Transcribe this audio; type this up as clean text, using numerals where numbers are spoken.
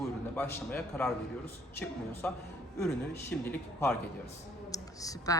Bu ürüne başlamaya karar veriyoruz. Çıkmıyorsa ürünü şimdilik park ediyoruz. Süper.